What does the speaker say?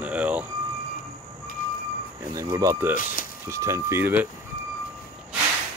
The L. And then what about this? Just 10 feet of it.